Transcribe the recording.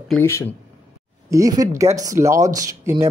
Lesion. If it gets lodged in a